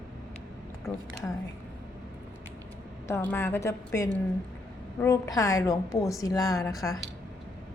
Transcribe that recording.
รูปถ่าย ต่อมาก็จะเป็น รูปถ่ายหลวงปู่ศิลานะคะ